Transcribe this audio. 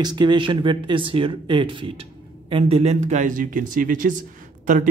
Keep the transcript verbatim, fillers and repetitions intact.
Excavation width is here eight feet, and the length, guys, you can see, which is thirty.